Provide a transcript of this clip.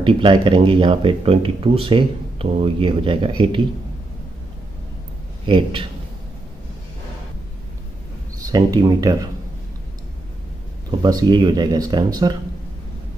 Multiply करेंगे यहाँ पे 22 से, तो ये हो जाएगा 88 सेंटीमीटर। तो बस यही हो जाएगा इसका आंसर।